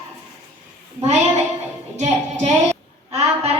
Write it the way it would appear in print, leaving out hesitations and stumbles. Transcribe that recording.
ಭಯ ಜಯ ಆ.